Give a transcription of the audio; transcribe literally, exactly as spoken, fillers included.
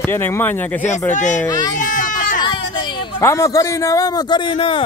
Tienen maña que siempre que... ¡Vamos, Corina! ¡Vamos, Corina!